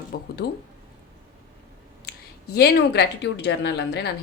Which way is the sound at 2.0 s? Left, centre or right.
Left.